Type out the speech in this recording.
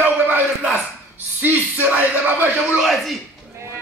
Vous préparer une place. Si cela n'était pas vrai, je vous l'aurais dit.